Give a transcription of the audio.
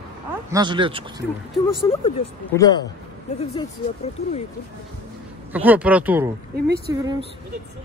А? На жилеточку тебе. Ты, может, со мной пойдешь? Куда? Надо взять аппаратуру и куртку. Какую аппаратуру? И вместе вернемся.